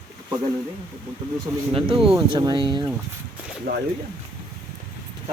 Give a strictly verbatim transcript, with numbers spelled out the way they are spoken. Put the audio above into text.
Pag ano din, pupunta doon sa may... Hanggang doon sa may ano. Layo yan.